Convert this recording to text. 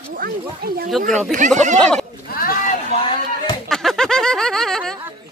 Lo, grabe ang baba.